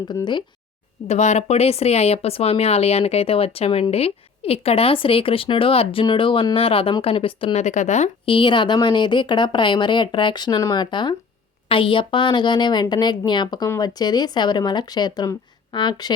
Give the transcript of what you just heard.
ఉంటుంది. ద్వారపూడి శ్రీ అయ్యప్ప స్వామి ఆలయానికి అయితే వచ్చామండి. ఇక్కడ శ్రీకృష్ణుడు అర్జునుడు ఉన్న రథం కనిపిస్తున్నది కదా. ఈ రథం అనేది ఇక్కడ ప్రైమరీ అట్రాక్షన్ అనమాట. అయ్యప్ప అనగానే వెంటనే జ్ఞాపకం వచ్చేది శబరిమల క్షేత్రం. ఆ.